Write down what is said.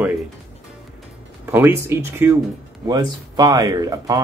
Police HQ was fired upon.